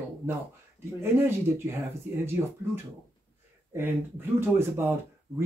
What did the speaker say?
Now, the energy that you have is the energy of Pluto. And Pluto is about